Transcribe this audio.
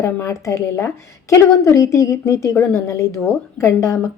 ಮಾಡ್ತಾ ಇರಲಿಲ್ಲ. ಕೆಲವೊಂದು ರೀತಿ ನೀತಿಗಳು ನನ್ನಲ್ಲಿದ್ವು. ಗಂಡ ಮಕ್ಕಳು.